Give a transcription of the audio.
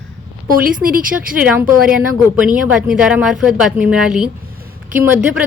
Police निरीक्षक श्रीराम पवार यांना गोपनीय बातमीदारामार्फत बातमी मिळाली की मध्य.